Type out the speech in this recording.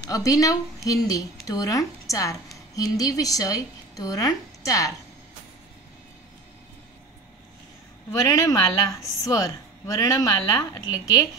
અભિનવ હિન્દી ધોરણ 4, હિન્દી વિષય ધોરણ 4. વર્ણમાલા સ્વર. વર્ણમાલા એટલે કે